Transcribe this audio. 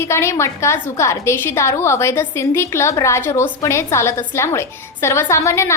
ठिकाणी मटका, जुगार, देशी दारू, अवैध सिंधी क्लब राजरोसपणे चालत असल्यामुळे सर्वसामान्य.